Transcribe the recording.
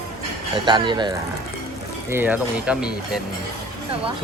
ในจานนี้เลยนะ นี่แล้วตรงนี้ก็มีเป็น แต่ว่า